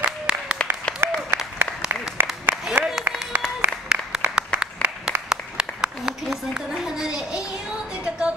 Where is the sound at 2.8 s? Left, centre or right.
Centre.